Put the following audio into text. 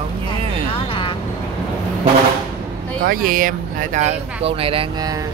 Nha. Đó là có gì em? Này cô này đang.